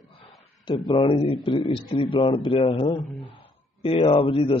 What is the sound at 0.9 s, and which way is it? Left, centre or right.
A man's voice, left.